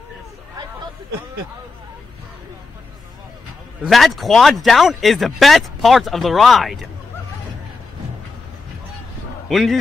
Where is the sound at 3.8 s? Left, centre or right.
Centre.